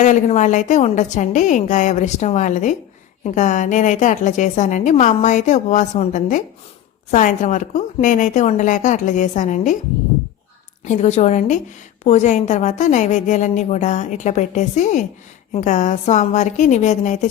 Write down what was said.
ఉండగలిగిన వాళ్ళైతే ఉండొచ్చండి, ఇంకా ఎవరిష్టం వాళ్ళది. ఇంకా నేనైతే అట్లా చేశానండి. మా అమ్మాయి అయితే ఉపవాసం ఉంటుంది సాయంత్రం వరకు, నేనైతే ఉండలేక అట్లా చేశానండి. ఇదిగో చూడండి, పూజ అయిన తర్వాత నైవేద్యాలన్నీ కూడా ఇట్లా పెట్టేసి ఇంకా స్వామివారికి నివేదన అయితే.